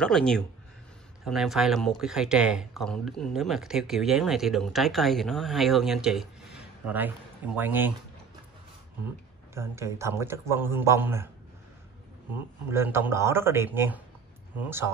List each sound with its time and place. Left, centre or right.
0.0 s speech: centre
7.5 s speech: centre
9.5 s a man's voice: centre
12.6 s a man's voice: centre